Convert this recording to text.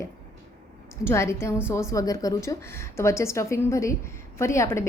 જો આ રીતે હું સોસ વગર કરું છું, તો વચ્ચે સ્ટફિંગ ભરી ફરી આપણે.